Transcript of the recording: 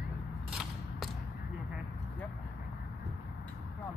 You okay? Yep.